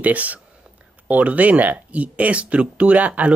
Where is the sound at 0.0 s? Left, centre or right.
Right.